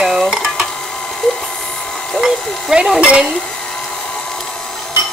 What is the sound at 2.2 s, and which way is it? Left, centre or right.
Speech, centre.